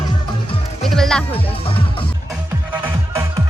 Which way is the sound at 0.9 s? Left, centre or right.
Centre.